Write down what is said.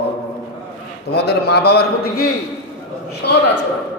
তোমাদের মা বাবার প্রতি কি সৎ আচরণ।